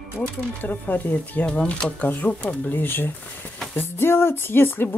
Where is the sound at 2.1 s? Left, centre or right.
Left.